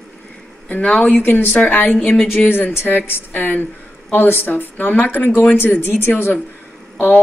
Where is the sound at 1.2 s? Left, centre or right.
Left.